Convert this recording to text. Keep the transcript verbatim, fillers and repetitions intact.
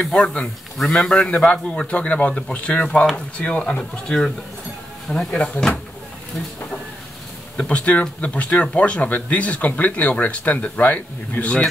Important. Remember in the back we were talking about the posterior palatal seal and the posterior. Can I get a pen, please? The posterior, the posterior portion of it. This is completely overextended, right? If you see it.